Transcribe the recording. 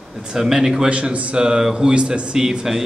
It's many questions, who is the thief?